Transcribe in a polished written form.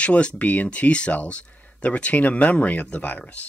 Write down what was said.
Specialist B and T cells that retain a memory of the virus.